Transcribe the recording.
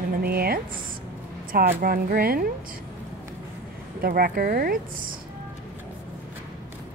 And the Ants, Todd Rundgren, The Records.